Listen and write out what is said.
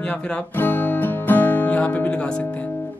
या फिर आप यहाँ पे भी लगा सकते हैं।